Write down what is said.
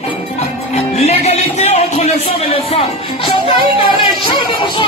L'égalité entre les hommes et les femmes.